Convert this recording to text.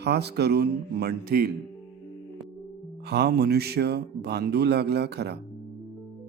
हास करून म्हणतील, हा मनुष्य बांधू लागला खरा.